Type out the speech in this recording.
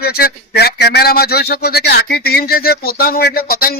છે. તે આપ કેમેરામાં જોઈ શકો છો કે આખી ટીમ છે જે પોતાનું એટલે પતંગ.